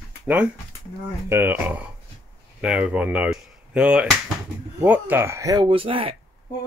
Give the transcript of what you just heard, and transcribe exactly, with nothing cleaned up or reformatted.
No? No. Uh, oh, now everyone knows. Right. What the hell was that?